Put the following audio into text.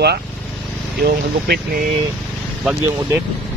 Yung hagupit ni Bagyong Odette.